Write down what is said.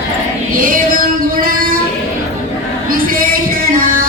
ఏవం గుణ విశేషణ.